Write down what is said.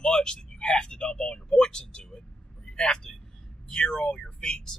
Much that you have to dump all your points into it, or you have to gear all your feats.